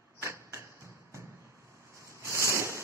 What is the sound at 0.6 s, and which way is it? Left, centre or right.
Music, right.